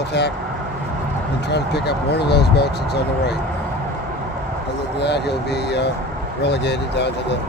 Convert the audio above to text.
Attack and try to pick up one of those boats that's on the right. Other than that, he'll be relegated down to the